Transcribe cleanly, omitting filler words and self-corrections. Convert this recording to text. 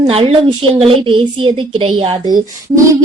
நல்ல விஷயங்களை பேசியது கிடையாது. நீ.